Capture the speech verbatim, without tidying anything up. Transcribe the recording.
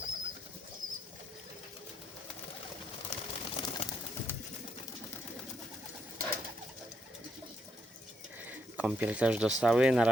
Kąpiel też dostały. Na